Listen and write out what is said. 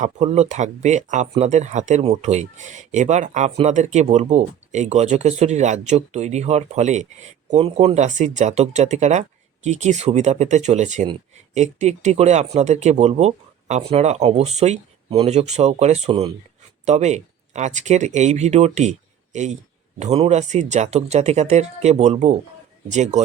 সাফল্য থাকবে আপনাদের হাতের মুঠোয়। এবার আপনাদেরকে বলবো, এই গজকেশরী রাজযোগ তৈরি হওয়ার ফলে কোন কোন রাশির জাতক জাতিকারা কী কী সুবিধা পেতে চলেছেন, একটি একটি করে আপনাদেরকে বলবো, আপনারা অবশ্যই মনোযোগ সহকারে শুনুন। তবে আজকের এই ভিডিওটি এই ধনুরাশির জাতক জাতিকাদেরকে বলবো যে।